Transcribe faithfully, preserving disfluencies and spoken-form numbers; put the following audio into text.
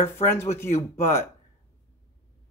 They're friends with you, but.